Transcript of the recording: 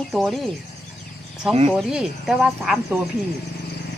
ตัวดิ สองตัวดิ แต่ว่าสามตัวพี่